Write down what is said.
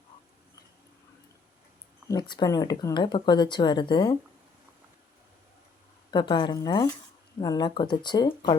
Mix பண்ணி விட்டுக்கோங்க. இப்போ கொதிச்சு வருது. இப்போ பாருங்கள், நல்லா கொதிச்சு.